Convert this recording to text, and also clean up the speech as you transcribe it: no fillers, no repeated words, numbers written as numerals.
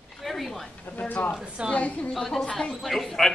Wherever you want. At the top. Yeah, you can read the whole thing. Nope, I